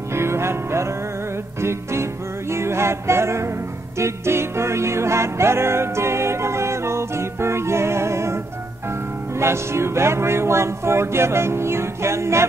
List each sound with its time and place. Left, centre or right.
0.1 s music: right
9.4 s speech: right